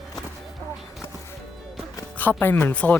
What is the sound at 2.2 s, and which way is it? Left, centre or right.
Speech, left.